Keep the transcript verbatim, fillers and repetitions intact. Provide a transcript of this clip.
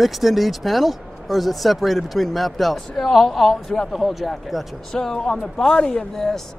Mixed into each panel, or is it separated between mapped out? All, all throughout the whole jacket. Gotcha. So on the body of this,